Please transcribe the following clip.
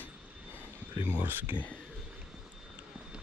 Приморский.